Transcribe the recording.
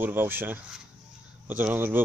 Urwał się. Chociaż on już był.